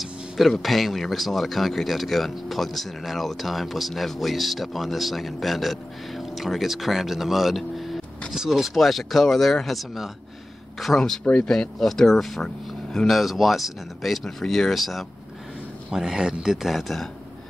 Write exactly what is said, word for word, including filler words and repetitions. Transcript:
Bit of a pain when you're mixing a lot of concrete to have to go and plug this in and out all the time. Plus, inevitably you step on this thing and bend it, or it gets crammed in the mud. Just a little splash of color there. Had some uh, chrome spray paint left over for who knows what sitting in the basement for years, so went ahead and did that. Uh,